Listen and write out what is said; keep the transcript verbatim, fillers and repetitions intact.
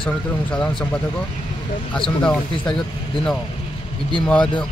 ସମିତିର ମୁଁ ସାଧାରଣ ସମ୍ପାଦକ। ଆସନ୍ତା ଅଣତିରିଶ ତାରିଖ ଦିନ ଇଡି ମହାଦେବ।